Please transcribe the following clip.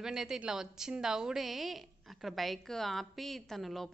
Husband అయితే ఇట్లా వచ్చింది అవుడే అక్కడ బైక్ ఆపి తను లోపల.